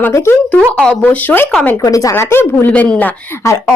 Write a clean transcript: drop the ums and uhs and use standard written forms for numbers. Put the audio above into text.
আমাকে কিন্তু অবশ্যই কমেন্ট করে জানাতে ভুলবেন না। আর।